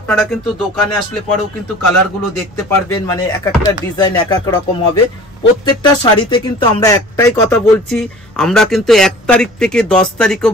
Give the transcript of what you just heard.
আপনারা কিন্তু দোকানে আসলে পরেও কিন্তু কালারগুলো দেখতে পারবেন, মানে এক একটা ডিজাইন এক এক রকম হবে। প্রত্যেকটা শাড়িতে কিন্তু আমরা একটাই কথা বলছি, আমরা কিন্তু 1 তারিখ থেকে 10 তারিখ।